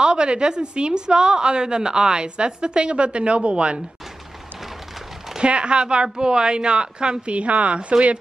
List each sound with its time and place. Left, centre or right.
0.0 s a woman's voice: right
5.4 s a woman's voice: right